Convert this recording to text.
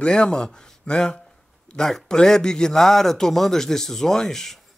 Problema, né, da plebe ignara tomando as decisões?